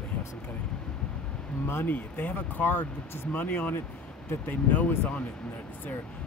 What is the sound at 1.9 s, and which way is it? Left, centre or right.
Speech, left.